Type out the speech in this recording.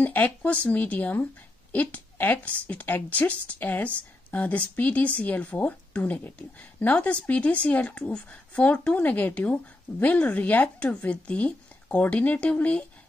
In aqueous medium, it exists as this PdCl4 2 negative. Now this PdCl4 2 negative will react with the coordinatively.